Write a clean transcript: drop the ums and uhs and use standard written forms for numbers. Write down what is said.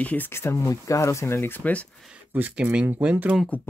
Dije, es que están muy caros en AliExpress. Pues que me encuentro un cupón.